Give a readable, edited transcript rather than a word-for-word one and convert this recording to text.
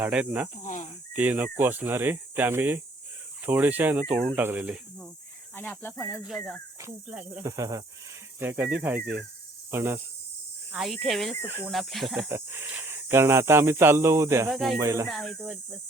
झाड आहेत ना, ते नको असणार आहे, ते आम्ही थोडेसे आहे ना तोडून टाकलेले. हो, आणि आपला फणस बघा, खूप लागला. ते कधी खायचे फणस? आई ठेवेल सुकून आपल्याला. कारण आता आम्ही चाललो उद्या मुंबईला. बघा, इकडून आहेत वर.